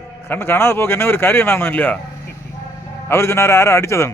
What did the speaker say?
கண்ணு காணாத போக என்ன ஒரு காரியம் வேணும் இல்லையா? அவர் சொன்னார் யாரோ அடிச்சதுன்னு.